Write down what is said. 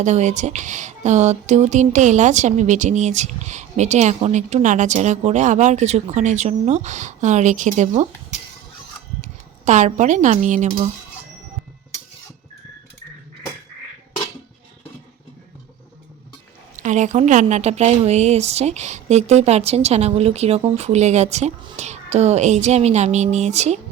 হয়েছে। তো 2-3টে এলাচ আমি বেটে নিয়েছি, বেটে এখন একটু নাড়াচাড়া করে আবার কিছুক্ষণের জন্য রেখে দেব, তারপরে নামিয়ে নেব। আর এখন রান্নাটা প্রায় হয়ে এসছে, দেখতেই পাচ্ছেন ছানাগুলো কীরকম ফুলে গেছে। তো এই যে আমি নামিয়ে নিয়েছি।